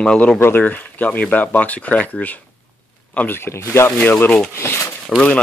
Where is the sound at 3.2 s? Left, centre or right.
Left.